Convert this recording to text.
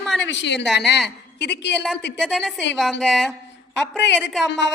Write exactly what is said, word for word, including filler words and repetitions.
விஷயம் தானே, இதுக்கு எல்லாம் திட்ட தானே செய்வாங்க. அப்புறம் எதுக்கு அம்மாவை?